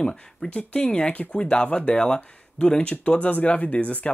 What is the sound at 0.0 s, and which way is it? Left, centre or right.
Speech, centre.